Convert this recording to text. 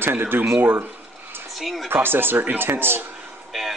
Tend to do more processor intense.